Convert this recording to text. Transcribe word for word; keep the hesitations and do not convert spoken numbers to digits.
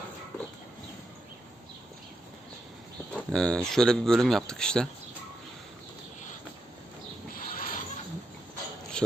Ee, şöyle bir bölüm yaptık işte.